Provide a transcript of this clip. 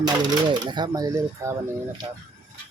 มาเรื่อยๆนะครับ มาเรื่อยๆลูกค้าวันนี้นะครับ